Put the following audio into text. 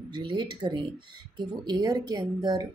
Relate करें कि वो एयर के अंदर।